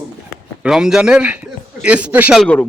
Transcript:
রমজানের স্পেশাল গরু।